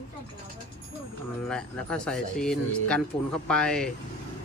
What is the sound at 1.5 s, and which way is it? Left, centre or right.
Speech, centre.